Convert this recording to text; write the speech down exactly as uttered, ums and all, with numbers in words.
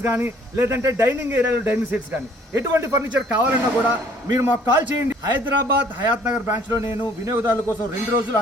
కానీ, లేదంటే డైనింగ్ ఏరియాలో డైనింగ్ సెట్స్ కానీ, ఎటువంటి ఫర్నిచర్ కావాలన్నా కూడా మీరు మాకు కాల్ చేయండి. హైదరాబాద్ హయాత్ నగర్ బ్రాంచ్లో నేను వినియోగదారుల కోసం రెండు రోజులు.